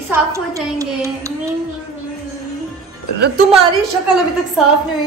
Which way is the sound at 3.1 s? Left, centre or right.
Right.